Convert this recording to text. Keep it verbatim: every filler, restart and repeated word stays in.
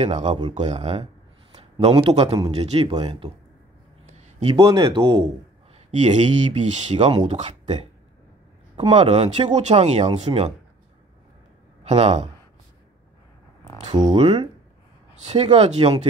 나가 볼 거야. 너무 똑같은 문제지, 이번에도. 이번에도 이 A, B, C가 모두 같대. 그 말은 최고차항이 양수면 하나, 둘, 세 가지 형태.